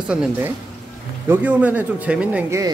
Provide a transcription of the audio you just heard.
했었는데 여기 오면은 좀 재밌는 게.